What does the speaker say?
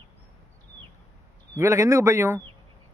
వీళ్ళకి ఎందుకు భయం?